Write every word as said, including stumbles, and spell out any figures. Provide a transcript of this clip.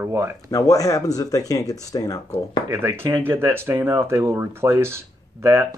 What. Now what happens if they can't get the stain out, Cole? If they can't get that stain out, they will replace that.